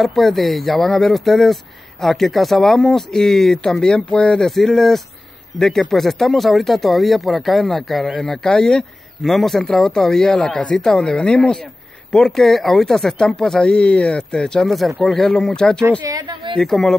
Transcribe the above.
Pues ya van a ver ustedes a qué casa vamos y también pues decirles de que pues estamos ahorita todavía por acá en la calle, no hemos entrado todavía a la casita donde venimos, porque ahorita se están pues ahí echándose alcohol gel los muchachos y como lo